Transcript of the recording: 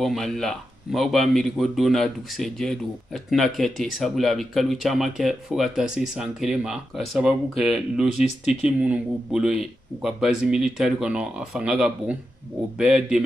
Mali la. Maaw b'a miiri ko don n'a dugusɛjɛ don, a tɛna kɛ ten, sabula a bɛ kalo caman kɛ fo ka taa se san kelen ma, ka sababu kɛ logistique minnu b'u bolo yen u ka base militaire kɔnɔ, a fanga ka bon, o bɛɛ.